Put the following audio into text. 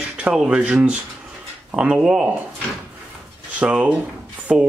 Televisions on the wall. So 4.